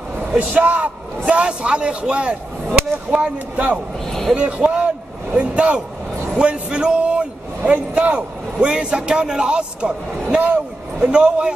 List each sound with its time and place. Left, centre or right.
0.5 s a man's voice: right
4.1 s a sound: centre
4.4 s a man's voice: centre